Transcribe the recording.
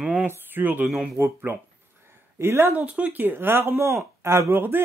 Sur de nombreux plans. Et l'un d'entre eux qui est rarement abordé.